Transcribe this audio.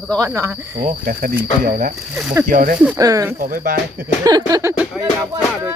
ซ้อนเนาะ โอ้แต่คดีผู้เดียวแล้วบ่เกี่ยวเด้ เออ ขอบ๊ายบาย พยายามฆ่าโดย